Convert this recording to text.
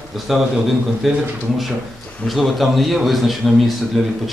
Поставити один контейнер, тому що, можливо, там не є визначено місце для відпочинку.